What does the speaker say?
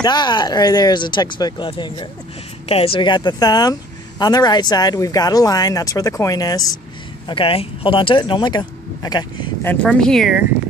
That right there is a textbook left hand grip. Okay, so we got the thumb on the right side. We've got a line. That's where the coin is. Okay, hold on to it. Don't let go. Okay, and from here,